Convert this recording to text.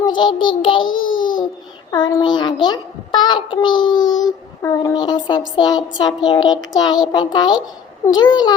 मुझे दिख गई और मैं आ गया पार्क में। और मेरा सबसे अच्छा फेवरेट क्या है पता है? झूला।